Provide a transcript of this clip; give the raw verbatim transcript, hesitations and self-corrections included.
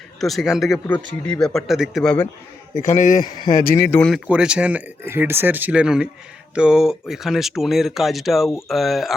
তো সেখান থেকে পুরো থ্রি ডি ব্যাপারটা দেখতে পাবেন। এখানে হ্যাঁ, যিনি ডোনেট করেছেন, হেড স্যার ছিলেন উনি। তো এখানে স্টোনের কাজটাও।